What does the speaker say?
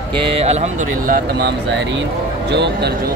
कि अल्हम्दुलिल्लाह तमाम ज़ायरीन जोक दर जोक।